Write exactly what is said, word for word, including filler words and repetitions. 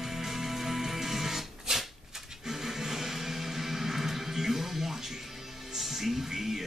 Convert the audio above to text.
You're watching C B S.